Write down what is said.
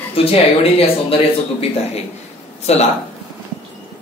तुझे आईवडील या सौंदर्याचं गुपित आहे. चला.